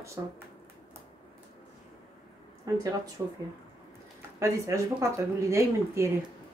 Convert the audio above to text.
تشرب. انت غتشوفيها غادي تعجبك، غتولي دائما ديريها.